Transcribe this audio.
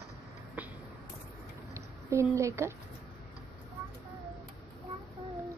Pin लेकर।